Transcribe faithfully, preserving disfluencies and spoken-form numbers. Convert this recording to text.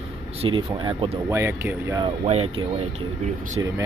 City from Ecuador, Guayaquil, y'all. Guayaquil, Guayaquil. It's a beautiful city, man.